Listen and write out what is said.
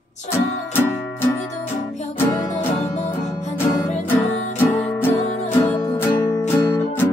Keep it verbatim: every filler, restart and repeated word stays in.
저 우리도 벽을 넘어 하늘을 나를 거라고.